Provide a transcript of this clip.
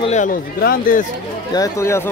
A los grandes, ya estos ya son.